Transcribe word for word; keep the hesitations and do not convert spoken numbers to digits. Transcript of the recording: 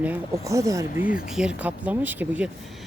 O kadar büyük yer kaplamış ki bu.